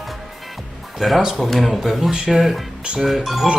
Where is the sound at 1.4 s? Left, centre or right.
Centre.